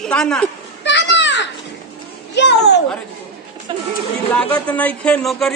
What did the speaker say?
ताना। ताना। यो। अरे, ई लागत नइखे नौकरी।